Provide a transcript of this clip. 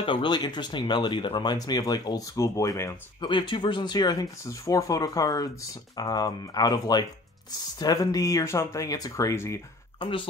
A really interesting melody that reminds me of like old school boy bands. But we have two versions here. I think this is 4 photocards out of like 70 or something. It's a crazy. I'm just